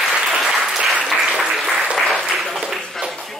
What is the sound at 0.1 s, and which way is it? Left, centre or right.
Applause, centre.